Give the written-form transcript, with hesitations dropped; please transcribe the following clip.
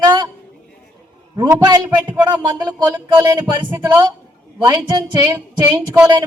రూపాయలు పెట్టి కూడా మందులు కొనుక్కోలేని పరిస్థితిలో, వైద్యం చేయించుకోలేని.